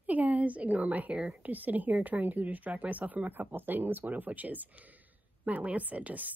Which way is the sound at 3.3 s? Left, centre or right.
Right.